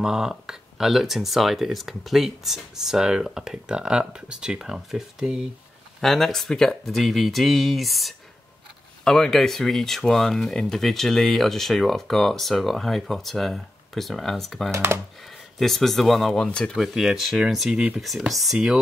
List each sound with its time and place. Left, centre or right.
0.0 s speech: centre
5.9 s speech: centre
14.7 s speech: right
15.6 s speech: centre
16.7 s speech: centre